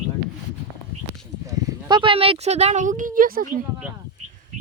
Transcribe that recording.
પપ્પા, એમાં 100 દાણો ઉગી ગયો છે ને.